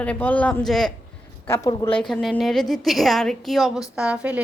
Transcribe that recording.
বললাম যে কাপড়গুলো এখানে নেড়ে দিতে, আর কি অবস্থা ফেলে।